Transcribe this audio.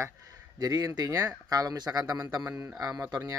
Jadi intinya kalau misalkan teman-teman motornya